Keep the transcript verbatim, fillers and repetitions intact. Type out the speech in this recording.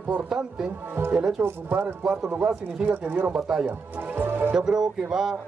Importante el hecho de ocupar el cuarto lugar significa que dieron batalla. Yo creo que va.